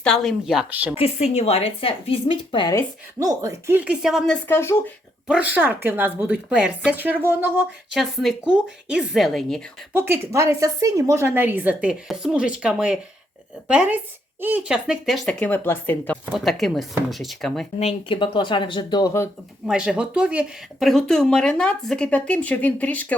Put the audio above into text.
Стали м'якшими. Поки сині варяться, візьміть перець. Ну, кількість я вам не скажу. Прошарки в нас будуть перця червоного, часнику і зелені. Поки варяться сині, можна нарізати смужечками перець і часник теж такими пластинками. Отакими смужечками. Ненькі баклажани вже майже готові. Приготую маринад, закип'ятим, щоб він трішки